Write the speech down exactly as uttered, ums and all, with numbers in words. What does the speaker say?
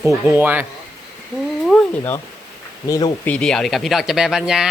ผูกงัว อุ้ยเนาะ มีลูกปีเดียวนี่กับพี่ดอกจะแม่บัญญา